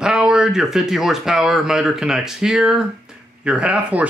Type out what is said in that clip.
Powered, your 50 horsepower motor connects here. Your half horsepower.